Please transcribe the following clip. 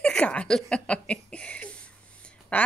ขาลอย